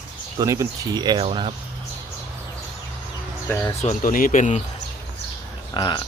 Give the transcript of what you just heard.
ตัวนี้เป็น TL นะครับ แต่ส่วนตัวนี้เป็น